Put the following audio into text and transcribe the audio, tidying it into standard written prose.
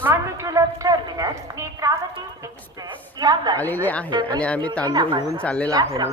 Terminus Netravati express या आलेली आहे आणि आम्ही तांदूळ घेऊन चाललेला आहे.